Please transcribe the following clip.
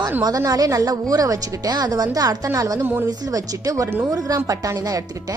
முத நாளே நல்லா ஊற வச்சுக்கிட்டேன். அது வந்து அடுத்த நாள் வந்து 3 விசில் வச்சுட்டு ஒரு 100 கிராம் பட்டாணி தான் எடுத்துக்கிட்டேன்.